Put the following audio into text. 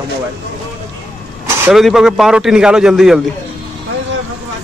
चलो दीपक भाई पाव रोटी निकालो जल्दी जल्दी।